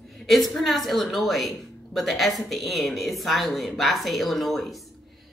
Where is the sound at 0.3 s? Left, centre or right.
Centre.